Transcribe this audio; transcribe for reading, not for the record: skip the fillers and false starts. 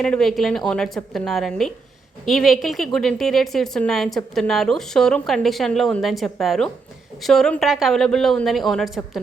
Vehicle అని owner చెప్తున్నారండి. ఈ వెహికల్కి good interior seats ఉన్నాయని చెప్తున్నారు. షోరూమ్ కండిషన్లో ఉందని చెప్పారు. షోరూమ్ ట్రాక్ అవైలబుల్లో ఉందని ఓనర్ చెప్తున్నారు.